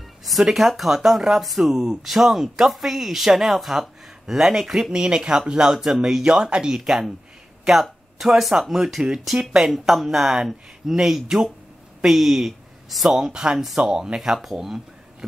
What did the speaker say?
สวัสดีครับ ขอต้อนรับสู่ช่อง Coffee Channel ครับ และในคลิปนี้นะครับเราจะมาย้อนอดีตกัน กับโทรศัพท์มือถือที่เป็นตำนานในยุคปี 2002 นะครับผม